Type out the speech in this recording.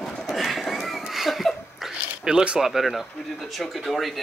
It looks a lot better now. We did the Chokadori